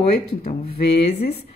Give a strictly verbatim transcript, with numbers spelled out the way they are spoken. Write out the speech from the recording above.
Oito, então, vezes.